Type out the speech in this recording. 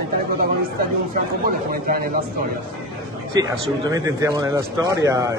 Diventare protagonista di un francobollo è come entrare nella storia. Sì, assolutamente entriamo nella storia.